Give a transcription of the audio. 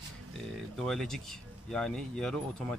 Dualogic yani yarı otomatik.